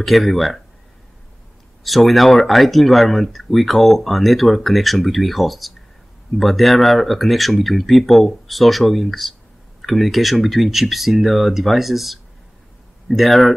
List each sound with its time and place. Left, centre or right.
0.0 s speech: centre
1.8 s speech: centre